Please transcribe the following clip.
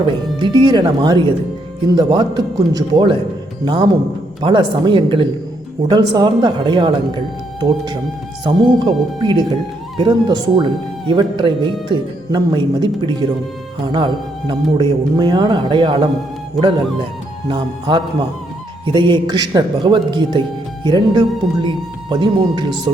திடீரென மாறியது. இந்த வாத்துக்குஞ்சு போல நாமும் பல சமயங்களில் உடல் சார்ந்த அடையாளங்கள், தோற்றம், சமூக ஒப்பீடுகள், பிறந்த சூழல் இவற்றை வைத்து நம்மை மதிப்பிடுகிறோம். ஆனால் நம்முடைய உண்மையான அடையாளம் உடல் அல்ல, நாம் ஆத்மா. இதையே கிருஷ்ணர் பகவத்கீதை 2.13.